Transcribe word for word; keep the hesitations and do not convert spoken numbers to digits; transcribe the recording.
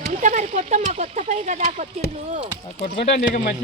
ఇంత మరి కొత్త మా కొత్త పై కదా కొత్తిండ్లు. కొట్టుకుంటే నీకు మంచి.